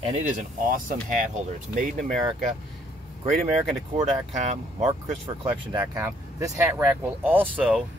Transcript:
And it is an awesome hat holder. It's made in America. greatamericandecor.com, markchristophercollection.com. This hat rack will also